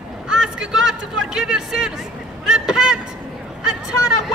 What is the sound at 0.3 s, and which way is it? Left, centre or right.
Speech, centre.